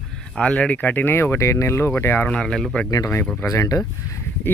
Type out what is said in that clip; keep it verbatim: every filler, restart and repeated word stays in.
Already కట్టినాయి. ఒకటి ఏడు నెలలు, ఒకటి ఆరున్నర నెలలు ప్రెగ్నెంట్ ఉన్నాయి ఇప్పుడు ప్రజెంట్.